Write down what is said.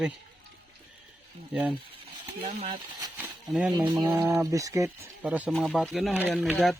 Yan. Salamat. Ano yan, may mga biscuit para sa mga bata. Gano, yan, may gat.